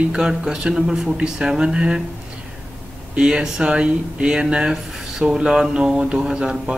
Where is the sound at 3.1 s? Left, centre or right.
Centre.